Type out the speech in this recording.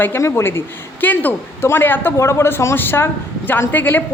সবাইকে আমি বলে দিই। কিন্তু তোমার এত বড় বড় সমস্যা জানতে গেলে।